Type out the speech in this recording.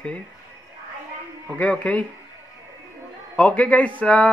Oke guys,